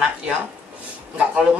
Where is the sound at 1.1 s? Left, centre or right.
Centre.